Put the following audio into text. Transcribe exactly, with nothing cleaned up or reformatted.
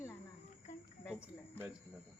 ಇಲ್ಲ, ನಾನು bachelor. Bachelor.